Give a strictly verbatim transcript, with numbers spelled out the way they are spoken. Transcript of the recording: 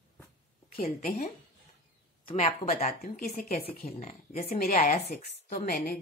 खेलते हैं। तो मैं आपको बताती हूँ कि इसे कैसे खेलना है। जैसे मेरे आया सिक्स, तो मैंने।